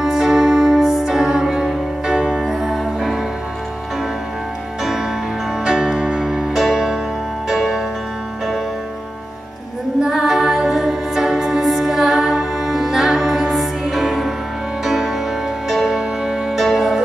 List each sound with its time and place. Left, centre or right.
0.0 s music: centre
2.4 s music: centre
5.7 s music: centre
10.0 s music: centre